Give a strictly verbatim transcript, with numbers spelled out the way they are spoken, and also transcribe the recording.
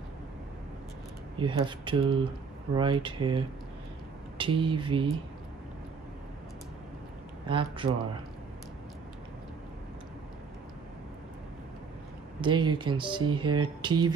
You have to write here T V app drawer. There you can see here T V.